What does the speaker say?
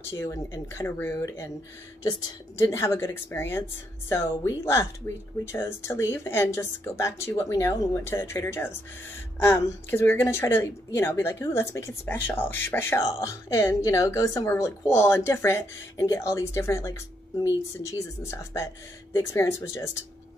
To and kind of rude and just didn't have a good experience. So we left. We chose to leave and just go back to what we know, and we went to Trader Joe's because we were going to try to, you know, be like, ooh, let's make it special, special, and, you know, go somewhere really cool and different and get all these different like meats and cheeses and stuff. But the experience was just